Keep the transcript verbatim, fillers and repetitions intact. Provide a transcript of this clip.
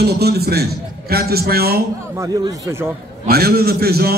Pelotão de frente. Cátia Espanhol. Maria Luísa Feijó. Maria Luísa Feijó.